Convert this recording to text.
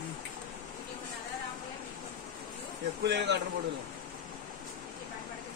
ఎక్కువ లేదు కాటన్ ఫోటోలు.